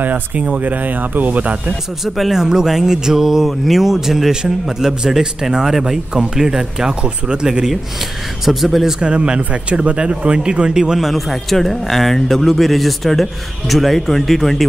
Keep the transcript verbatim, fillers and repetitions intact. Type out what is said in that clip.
Asking वगैरह है यहाँ पे, वो बताते हैं। सबसे पहले हम लोग आएंगे जो न्यू जनरेशन मतलब Z x ten are है भाई, कंप्लीट है, क्या खूबसूरत लग रही है। सबसे पहले इसका नाम मैन्युफैक्चर्ड बताएं तो twenty twenty one manufactured है and W B registered है जुलाई ट्वेंटी ट्वेंटी।